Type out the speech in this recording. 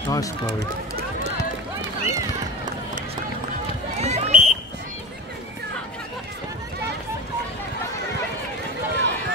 Nice, Chloe.